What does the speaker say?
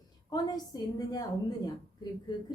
꺼낼 수 있느냐 없느냐, 그리고 그